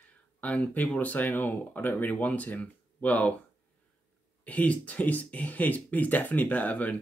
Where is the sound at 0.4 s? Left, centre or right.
Left.